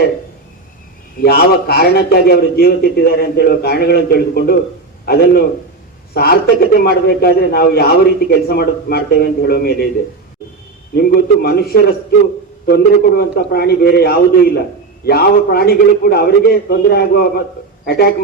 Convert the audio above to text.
ಯಾವ ಕಾರಣಕ್ಕಾಗಿ ಅವರು ಜೀವ ತೆತ್ತಿದ್ದಾರೆ ಅಂತ ಹೇಳುವ ಕಾರಣಗಳನ್ನು ತಿಳಿದುಕೊಂಡು ಅದನ್ನು ಸಾರ್ಥಕತೆ ಮಾಡಬೇಕಾದ್ರೆ ನಾವು ಯಾವ ರೀತಿ ಕೆಲಸ ಮಾಡ್ತೇವೆ ಅಂತ ಹೇಳುವ ಮೇಲೆ ಇದೆ. ನಿಮ್ಗೊತ್ತು, ಮನುಷ್ಯರಷ್ಟು ತೊಂದರೆ ಕೊಡುವಂತ ಪ್ರಾಣಿ ಬೇರೆ ಯಾವುದೂ ಇಲ್ಲ. ಯಾವ ಪ್ರಾಣಿಗಳು ಕೂಡ ಅವರಿಗೆ ತೊಂದರೆ ಆಗುವ ಅಟ್ಯಾಕ್.